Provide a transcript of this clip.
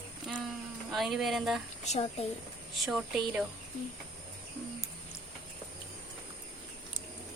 അതിന്റെ പേരെന്താ? Short. Short ടെയിലോ?